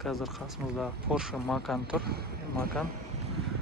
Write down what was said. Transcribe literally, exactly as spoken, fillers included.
Қазір қасымызда Porsche Macan тұр. Macan.